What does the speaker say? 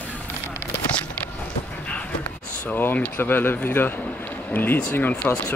So, mittlerweile wieder in Liesing und fast